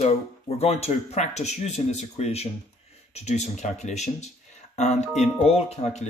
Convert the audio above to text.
So we're going to practice using this equation to do some calculations, and in all calculations,